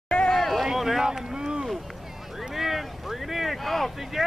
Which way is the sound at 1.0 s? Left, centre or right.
Centre.